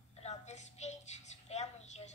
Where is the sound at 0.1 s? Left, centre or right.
Left.